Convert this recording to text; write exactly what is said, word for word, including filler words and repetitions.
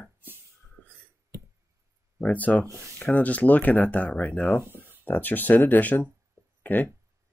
Right, so kind of just looking at that right now. That's your syn addition, okay?